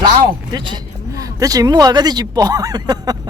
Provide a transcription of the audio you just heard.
Twb tsis muaj koj twb tsis pom.